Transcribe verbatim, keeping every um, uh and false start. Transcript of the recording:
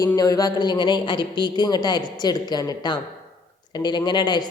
പിന്നെ ഒഴിവാക്കണില്ല, ഇങ്ങനെ അരിപ്പീക്ക് ഇങ്ങോട്ട് അരിച്ചെടുക്കുകയാണ് കേട്ടോ. കണ്ടില്ല, ഇങ്ങനെ.